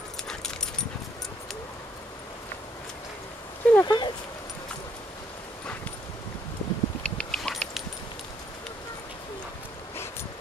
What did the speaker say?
Vinaka.